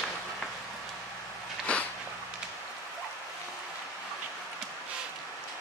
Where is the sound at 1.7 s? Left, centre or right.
Centre.